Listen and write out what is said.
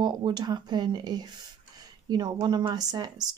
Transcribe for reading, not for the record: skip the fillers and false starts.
What would happen if, you know, one of my sets